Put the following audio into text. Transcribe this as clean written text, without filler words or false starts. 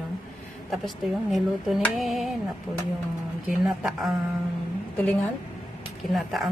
Tapos ito yung niluto ni Napoleon, ginataang tulingan. Ginataang.